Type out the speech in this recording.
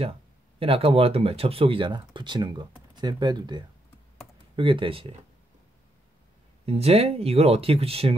얘는 아까 뭐랬던 거야? 접속이잖아. 붙이는 거. 쌤 빼도 돼요. 이게 that이에요. 이제 이걸 어떻게 붙이시는